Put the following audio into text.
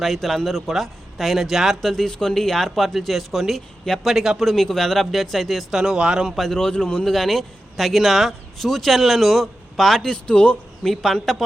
రైతులందరూ కూడా తగిన జాగ్రత్తలు తీసుకోండి, ఏర్పాట్లు చేసుకోండి. ఎప్పటికప్పుడు మీకు వెదర్ అప్డేట్స్ అయితే ఇస్తాను. వారం 10 రోజులు ముందుగానే తగిన సూచనలను పాటిస్తూ మీ పంట.